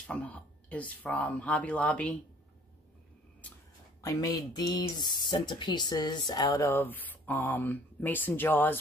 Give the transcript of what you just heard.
Is from Hobby Lobby. I made these centerpieces out of mason jars.